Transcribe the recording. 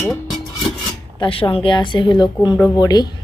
তার সঙ্গে আছে হলো কুমড়ো বড়ি।